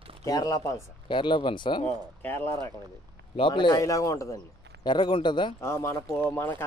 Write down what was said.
కేరళ పనస. కేరళ పనస. కేరళ రకం ఇది. లోపల ఇలాగా ఉంటుందండి. ఎర్రగా ఉంటుందా? మన.